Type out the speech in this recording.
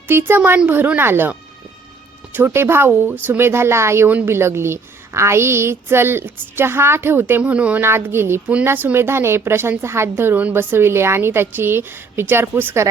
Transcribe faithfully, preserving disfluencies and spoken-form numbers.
तिचं मन भरून आलं. छोटे भाऊ सुमेधाला येऊन बिलगली. आई चल चहा ठेवते म्हणून आत गेली. पुन्हा सुमेधाने प्रशांतचा हात धरून बसविले आणि त्याची विचारपूस करायला.